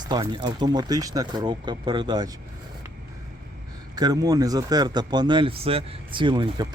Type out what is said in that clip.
Стані. Автоматична коробка передач. Кермо не затерта, панель, все ціленьке.